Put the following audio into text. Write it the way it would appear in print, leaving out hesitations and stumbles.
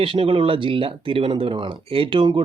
സ്റ്റേഷനുകളുള്ള ജില്ല തിരുവനന്തപുരമാണ്. ഏറ്റവും കൂടുതൽ.